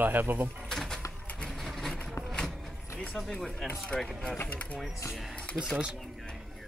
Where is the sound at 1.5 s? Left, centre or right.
Centre.